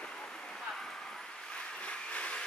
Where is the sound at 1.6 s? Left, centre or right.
Left.